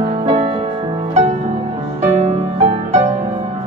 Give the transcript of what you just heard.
(no speech)